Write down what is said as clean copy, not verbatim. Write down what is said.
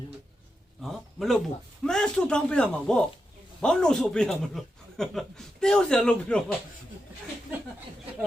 နော်မလုပ်ဘူး။မဲဆုတောင်းပေးရမှာပေါ့။ဘာလို့ဆိုပေးရမလို့တယောက်စရာလုပ်ပြီးတော့။